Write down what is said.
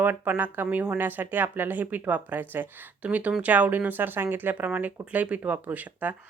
कडवटपणा कमी होण्यासाठी आपल्याला हे पीठ वापरायचं आहे. तुम्ही तुमच्या आवडीनुसार सांगितल्याप्रमाणे कुठलंही पीठ वापरू शकता.